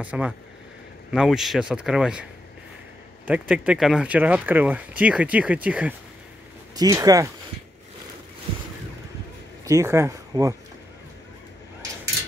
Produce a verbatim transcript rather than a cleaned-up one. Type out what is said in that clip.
Сама научит сейчас открывать. Так, так, так, она вчера открыла. Тихо, тихо, тихо. Тихо. Тихо. Вот.